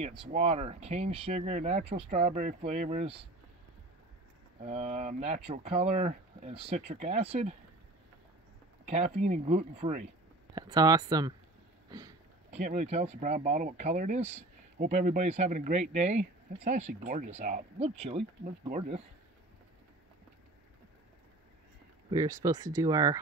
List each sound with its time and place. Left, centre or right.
0.0 s speech: centre
4.6 s speech: right
8.8 s speech: right
22.1 s speech: centre